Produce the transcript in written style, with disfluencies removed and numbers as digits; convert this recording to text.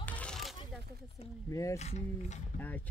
مرسی.